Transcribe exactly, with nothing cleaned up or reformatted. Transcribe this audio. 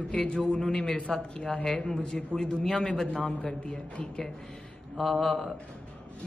क्योंकि जो उन्होंने मेरे साथ किया है, मुझे पूरी दुनिया में बदनाम कर दिया है, ठीक है। आ,